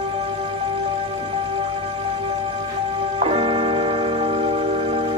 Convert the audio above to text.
(no speech)